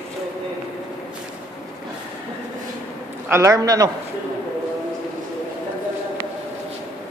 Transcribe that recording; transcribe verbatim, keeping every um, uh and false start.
Alarm na no.